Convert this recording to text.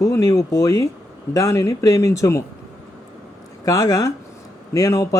నీవు పోయి దానిని ప్రేమించుము. కాగా నేను.